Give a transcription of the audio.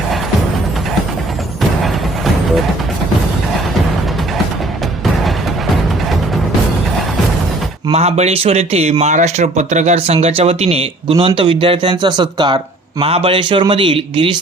महाबळेश्वर येथे महाराष्ट्र पत्रकार संघाच्या वतीने गुणवंत विद्यार्थ्यांचा सत्कार. महाबळेश्वरमधील गिरीश.